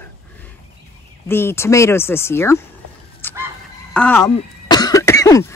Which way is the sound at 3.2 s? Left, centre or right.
Centre.